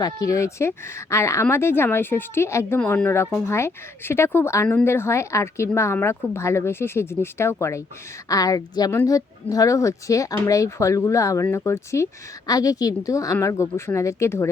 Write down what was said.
বাকি রয়েছে। আর আমাদের জামাই ষষ্ঠী একদম অন্যরকম হয়, সেটা খুব আনন্দের হয়, আর কিংবা আমরা খুব ভালোবেসে সেই জিনিসটাও করাই। আর যেমন ধরো হচ্ছে আমরা এই ফলগুলো আমান্য করছি, আগে কিন্তু আমার গোপুসোনাদেরকে ধরে।